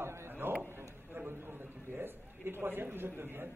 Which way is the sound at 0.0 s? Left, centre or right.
Right.